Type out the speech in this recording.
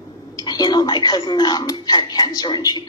You know, my cousin had cancer and she